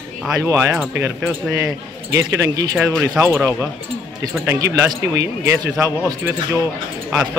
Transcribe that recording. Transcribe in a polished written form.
आज वो आया यहाँ पे घर पे, उसने गैस की टंकी शायद वो रिसाव हो रहा होगा, जिसमें टंकी ब्लास्ट नहीं हुई है, गैस रिसाव हुआ, उसकी वजह से जो आसपास।